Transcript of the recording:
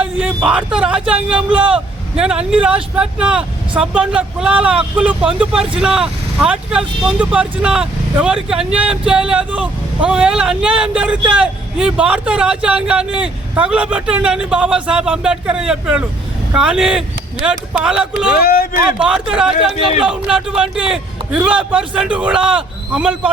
ఈ భారత రాజ్యాంగంలో నేను అన్ని రాసి పెట్టిన, సబ్బండ కులాల హక్కులు పొందుపరిచిన, ఆర్టికల్స్ పొందుపరిచిన, ఎవరికి అన్యాయం చేయలేదు. ఒకవేళ అన్యాయం జరిగితే ఈ భారత రాజ్యాంగాన్ని తగులబెట్టండి అని బాబాసాహెబ్ అంబేద్కర్ చెప్పాడు. కానీ నేటి పాలకులు ఆ భారత రాజ్యాంగంలో ఉన్నటువంటి 20% కూడా అమలు.